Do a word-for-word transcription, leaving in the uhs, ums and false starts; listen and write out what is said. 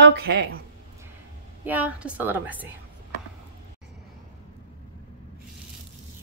Okay. Yeah, just a little messy.